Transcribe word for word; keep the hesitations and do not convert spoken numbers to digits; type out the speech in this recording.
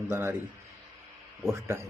जाणारी गोष्ट आहे.